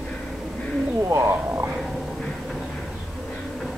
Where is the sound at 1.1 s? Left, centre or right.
Right.